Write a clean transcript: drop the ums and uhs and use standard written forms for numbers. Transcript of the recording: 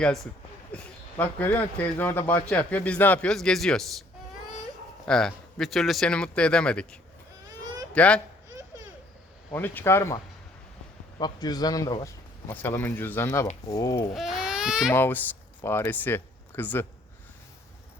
Gelsin. Bak görüyor musun, teyze orada bahçe yapıyor. Biz ne yapıyoruz? Geziyoruz. He, bir türlü seni mutlu edemedik. Gel. Onu çıkarma. Bak cüzdanın da var. Masalımın cüzdanına bak. Oo. Mickey Mouse faresi, kızı.